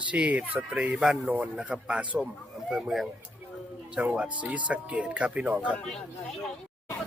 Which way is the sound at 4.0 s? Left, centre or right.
Centre.